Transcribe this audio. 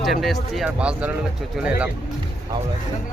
স্ট্যান্ডে এসেছি আর বাস ধরার লোক চলে এলাম হাওড়া।